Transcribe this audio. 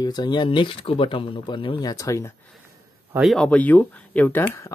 छ। यहाँ नेक्स्टको बटन हुनुपर्ने हो, यहाँ छैन है। अब यो एउटा।